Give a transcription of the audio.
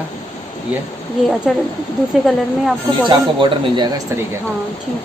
ये अच्छा, दूसरे कलर में आपको नीचे आपको बॉर्डर मिल जाएगा इस तरीके का। हाँ ठीक।